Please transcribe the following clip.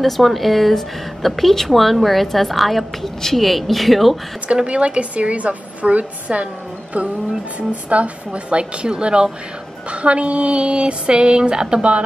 This one is the peach one where it says, I appreciate you. It's gonna be like a series of fruits and foods and stuff with like cute little punny sayings at the bottom.